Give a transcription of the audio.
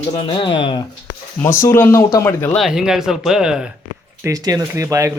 ಅಂದ್ರೆ ನಾನು ಮೊಸರನ್ನ ಊಟ ಮಾಡಿದ್ದೆಲ್ಲ, ಹಿಂಗಾಗಿ ಸ್ವಲ್ಪ ಟೇಸ್ಟಿ ಅನ್ನಿಸ್ಲಿ ಬಾಯಾಗ.